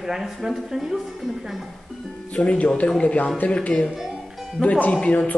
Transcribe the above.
Piranha, piante piranha rossi e piranha. Sono idiote quelle piante perché due tipi non so.